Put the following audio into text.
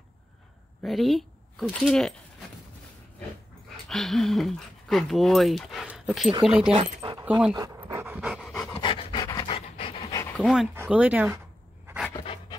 Ready? Go get it. Good boy. Okay, go lay down. Go on. Go on. Go lay down.